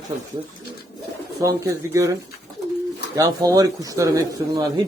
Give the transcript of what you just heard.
Çalışıyoruz. Son kez bir görün. Yani favori kuşlarım hepsi bunlar. Hiç.